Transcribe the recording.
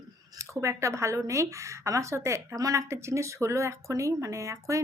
খুব একটা ভালো নেই। আমার সাথে এমন একটা জিনিস হলো এখনই, মানে এখনই।